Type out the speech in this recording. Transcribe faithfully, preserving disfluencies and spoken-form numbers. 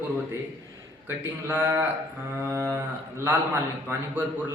होते. कटिंगला लाल माल निघतो आणि भरपूर.